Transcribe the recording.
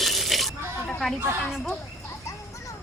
ওটা কারি পাতা নেব।